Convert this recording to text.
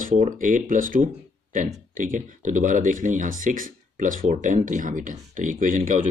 4 8 plus 2 10, ठीक है। तो दोबारा देख लें, यहाँ 6 प्लस 4 10, तो यहाँ भी 10, तो इक्वेशन क्या हो चुकी?